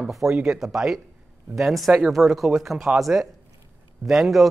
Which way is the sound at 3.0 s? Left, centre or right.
Centre.